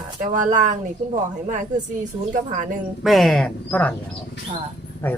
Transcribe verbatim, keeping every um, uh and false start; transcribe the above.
แต่ว่าล่างนี่คุณพ่อให้มาคือ สี่สิบ กับห้าสิบเอ็ด แม่นเท่านั้นแหล้ว ค่ะ ไอ้